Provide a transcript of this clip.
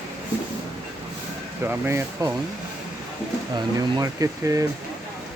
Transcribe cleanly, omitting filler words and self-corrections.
তো আমি এখন নিউ মার্কেটে।